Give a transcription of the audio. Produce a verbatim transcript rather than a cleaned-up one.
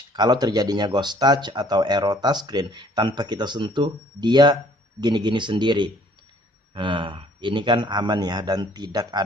Kalau terjadinya ghost touch atau error touchscreen tanpa kita sentuh, dia gini-gini sendiri. Nah, ini kan aman ya dan tidak ada.